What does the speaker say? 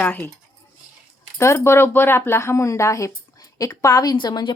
आहे. तर बरोबर आपला हा मुंडा आहे एक पाव इंच म्हणजे.